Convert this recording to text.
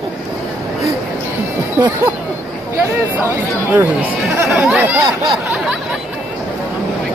That is awesome. There it is.